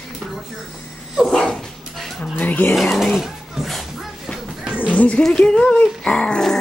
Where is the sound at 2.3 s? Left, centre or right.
Left.